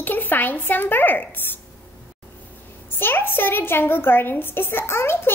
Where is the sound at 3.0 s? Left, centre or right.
Left.